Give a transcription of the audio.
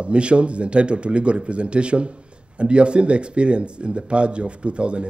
Submissions, is entitled to legal representation, and you have seen the experience in the purge of 2000.